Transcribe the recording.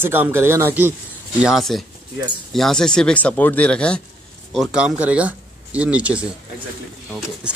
से काम करेगा, ना कि यहाँ से। यस। यहाँ से सिर्फ एक सपोर्ट दे रखा है और काम करेगा ये नीचे से। एग्जैक्टली। ओके।